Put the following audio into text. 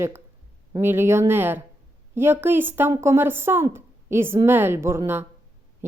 Мільйонер, якийсь там комерсант із Мельбурна.